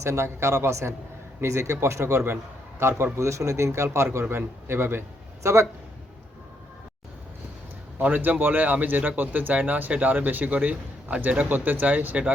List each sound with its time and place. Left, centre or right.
0.0 s speech: right
2.3 s a sound: right
3.2 s a man's voice: right
8.1 s speech: right